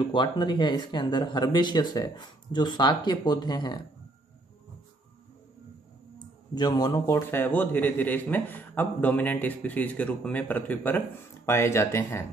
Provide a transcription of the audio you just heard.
Quaternary है इसके अंदर हर्बेशियस है, जो शाकीय पौधे हैं, जो मोनोकोट्स है, वो धीरे धीरे इसमें अब डोमिनेंट स्पीसीज के रूप में पृथ्वी पर पाए जाते हैं।